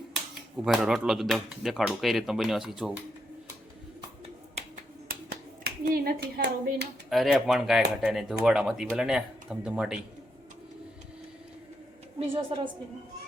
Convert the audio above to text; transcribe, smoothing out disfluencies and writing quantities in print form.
ઉભા રહ્યો, રોટલો તો દેખાડું કઈ રીતનો બન્યો છે, જોવું. એ નથી હારો બેનો. અરે પણ કાંઈ ઘટે નહીં, ધુવાડામાંથી ભલે ને ધમધમાટી. બીજો સરસ બન્યો.